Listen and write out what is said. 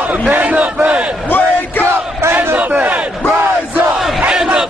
End the Fed! Wake up! End the Fed! Rise up! End the